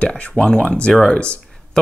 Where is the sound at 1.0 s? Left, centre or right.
Left.